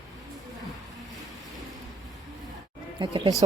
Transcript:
เราจะไป